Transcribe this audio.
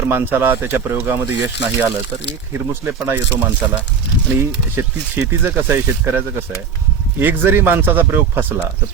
माणसाला त्याच्या प्रयोगामध्ये यश नाही आलं तर एक हिरमुसलेपणा येतो माणसाला. आणि शेतीचं कसं आहे, शेतकऱ्याचं कसं आहे, एक जरी माणसाचा प्रयोग फसला तर.